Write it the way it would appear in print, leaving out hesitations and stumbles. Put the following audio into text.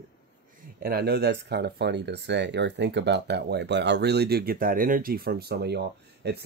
And I know that's kind of funny to say or think about that way, but I really do get that energy from some of y'all. It's